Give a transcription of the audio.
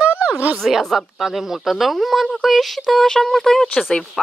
Dar n-am vrut să iasă atâta de multă, dar acum dacă a ieșit așa multă, eu ce să-i fac?